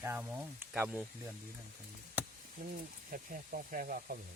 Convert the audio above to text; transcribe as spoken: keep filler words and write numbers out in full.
เก้าโมง เก้าโมง เลื่อนดีนั่นคนนี้ มันแค่แค่ต้องแค่ว่าเข้า